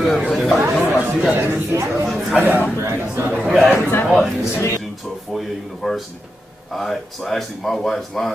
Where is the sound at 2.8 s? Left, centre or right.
Right.